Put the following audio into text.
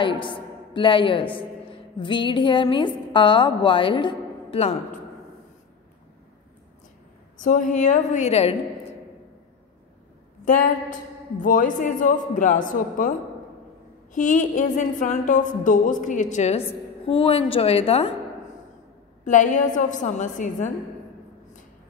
Pleasures. Weed here means a wild plant. So here we read that voice is of grasshopper. He is in front of those creatures who enjoy the pleasures of summer season.